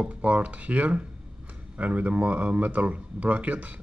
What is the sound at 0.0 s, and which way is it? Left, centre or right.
Speech, right.